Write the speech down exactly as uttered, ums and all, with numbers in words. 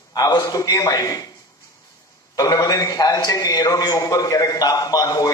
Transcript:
આ વસ્તુ કેમ આવી? તમને બધાને ખ્યાલ છે કે એરોની ઉપર ક્યારેક તાપમાન હોય.